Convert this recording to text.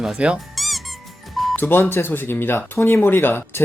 마세요. 두 번째 소식입니다. 토니모리가